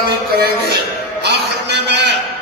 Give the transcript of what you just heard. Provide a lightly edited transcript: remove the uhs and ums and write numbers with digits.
नहीं करेंगे। आखिर में मैं।